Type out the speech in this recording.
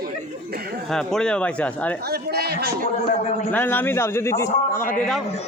হ্যাঁ, পড়ে যাবে বাই চান্স। আরে না, নামিয়ে দাও, যদি আমাকে দিয়ে দাও।